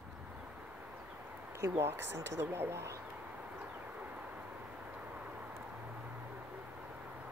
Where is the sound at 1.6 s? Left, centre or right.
Right.